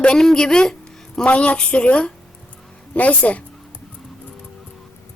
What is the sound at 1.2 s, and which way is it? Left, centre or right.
Speech, left.